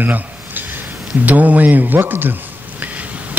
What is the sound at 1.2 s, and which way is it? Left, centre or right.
Speech, right.